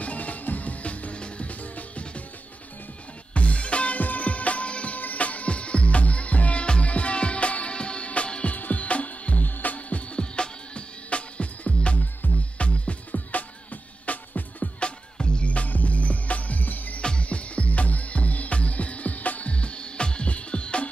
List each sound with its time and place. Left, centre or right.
0.0 s music: left
3.3 s music: left
12.0 s music: left
12.5 s music: left
17.0 s music: left